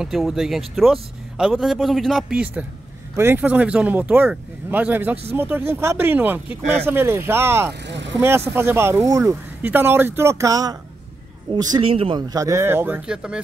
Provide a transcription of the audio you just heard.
Conteúdo aí que a gente trouxe. Aí eu vou trazer depois um vídeo na pista. Depois a gente fazer uma revisão no motor, mais uma revisão, que esses motores aqui tem que ficar abrindo, mano. Porque começa a melejar, começa a fazer barulho e tá na hora de trocar o cilindro, mano. Já deu folga. Porque também.